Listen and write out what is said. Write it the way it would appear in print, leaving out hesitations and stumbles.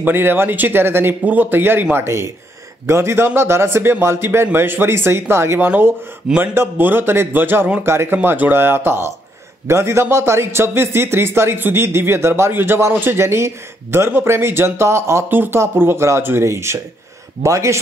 બની રહેવાની છે, ત્યારે તેની પૂર્વ તૈયારી માટે ગાંધીધામના ધારાસભ્ય માલતીબેન મહેશ્વરી સહિતના આગેવાનો મંડપ મુહૂર્ત અને ધ્વજારોહણ કાર્યક્રમમાં જોડાયા હતા. ગાંધીધામમાં તારીખ 26થી 30 તારીખ સુધી દિવ્ય દરબાર યોજવાનો છે, જેની ધર્મપ્રેમી જનતા આતુરતાપૂર્વક રાહ જોઈ રહી છે. બાગેશ્વર.